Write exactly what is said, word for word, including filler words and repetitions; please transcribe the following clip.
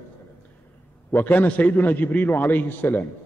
وكان سيدنا جبريل عليه السلام.